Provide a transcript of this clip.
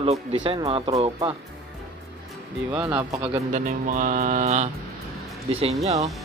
Look design mga tropa. Di ba? Napakaganda na yung mga design niya, oh.